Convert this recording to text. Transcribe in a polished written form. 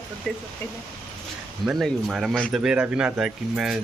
सोते सोते ने। मैंने क्यों मारा? मैंने तो बेरा भी ना था कि मैं।